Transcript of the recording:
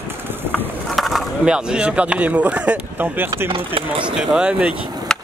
Merde, j'ai perdu les mots. T'en perds tes mots tellement c'est. Ouais mec.